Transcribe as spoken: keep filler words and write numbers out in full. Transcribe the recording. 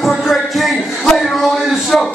For Greg King later on in the show.